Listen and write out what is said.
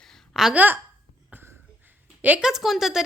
अगं, एकच कोणतं तरी.